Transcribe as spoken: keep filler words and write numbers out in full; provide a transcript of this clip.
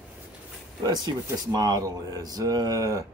Let's see what this model is. Uh,